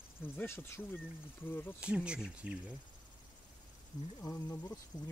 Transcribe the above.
Знаешь, это шоу, я думаю, будет продолжаться всю ночь. Кинь что-нибудь ей, а? А наоборот, спугнет.